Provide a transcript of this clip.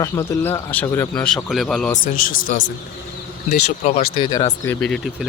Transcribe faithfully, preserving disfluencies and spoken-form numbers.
রহমতুল্লাহ। আশা করি আপনারা সকলে ভালো আছেন, সুস্থ আছেন। দেশ ও প্রবাস থেকে যারা আজকের এই ভিডিওটি ফেলে।